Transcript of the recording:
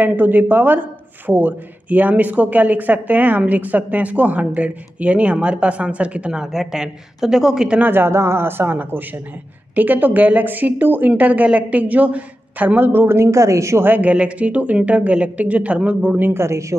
10 to the power 4। या हम इसको क्या लिख सकते हैं, हम लिख सकते हैं इसको 100, यानी हमारे पास आंसर कितना आ गया 10। तो देखो कितना ज़्यादा आसान क्वेश्चन है, ठीक है। तो Galaxy to intergalactic जो थर्मल ब्रोडनिंग का रेशियो है, Galaxy to intergalactic जो थर्मल ब्रोडनिंग का रेशियो।